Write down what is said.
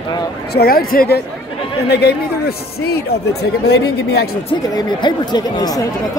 So I got a ticket, and they gave me the receipt of the ticket, but they didn't give me the actual ticket. They gave me a paper ticket, and they sent it to my phone.